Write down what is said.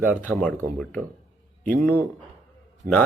ಅರ್ಥ ಮಾಡ್ಕೊಂಬಿಟ್ಟು ಇನ್ನೂ.